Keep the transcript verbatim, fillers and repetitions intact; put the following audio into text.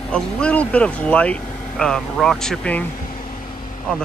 A little bit of light um, rock chipping on the